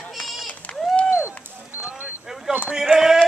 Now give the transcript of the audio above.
Here we go, Peter.